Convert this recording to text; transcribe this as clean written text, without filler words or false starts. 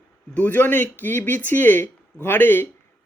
দুজনে কি বিছিয়ে ঘরে।